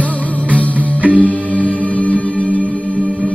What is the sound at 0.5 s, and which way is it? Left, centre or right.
Music, left.